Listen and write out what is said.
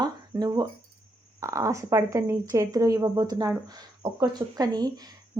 నువ్వు ఆశపడితే నీ చేతిలో ఇవ్వబోతున్నాను. ఒక్క చుక్కని.